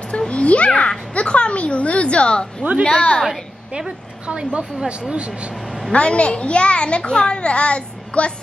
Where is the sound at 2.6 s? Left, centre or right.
Right.